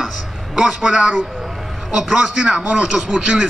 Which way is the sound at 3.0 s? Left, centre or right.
Right.